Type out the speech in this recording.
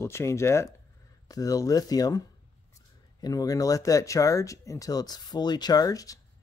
We'll change that to the lithium, and we're going to let that charge until it's fully charged.